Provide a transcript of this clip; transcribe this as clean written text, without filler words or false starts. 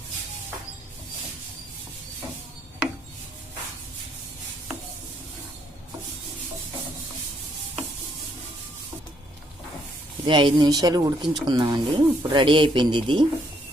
ఇది 5 నిమిషాలు ఉడికించుకుందామండి. ఇప్పుడు రెడీ అయిపోయింది ఇది.